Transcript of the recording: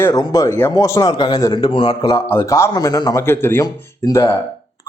ரொம்ப எமோஷனலாக இருக்காங்க இந்த 2-3 நாட்களாக. அது காரணம் என்னன்னு நமக்கே தெரியும். இந்த